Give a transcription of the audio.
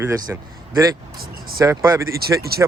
Bilirsin. Direkt sehpaya bir de içe içe.